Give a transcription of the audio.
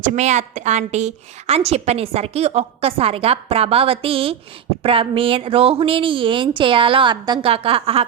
నిజమే ఆంటీ అని చెప్పనేసరికి ఒక్కసారిగా ప్రభావతి రోహిణిని ఏం చేయాలో అర్థం కాక.